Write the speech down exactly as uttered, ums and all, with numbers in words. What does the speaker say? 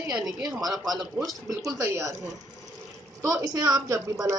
यानी कि हमारा पालक गोश्त बिल्कुल तैयार है। तो इसे आप जब भी बनाएं।